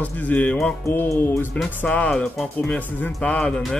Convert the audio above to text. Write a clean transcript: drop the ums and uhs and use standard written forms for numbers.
Posso dizer, uma cor esbranquiçada, com uma cor meio acinzentada, né?